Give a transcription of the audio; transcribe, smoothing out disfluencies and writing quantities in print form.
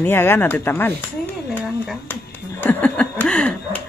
Tenía ganas de tamales. Sí, le dan ganas.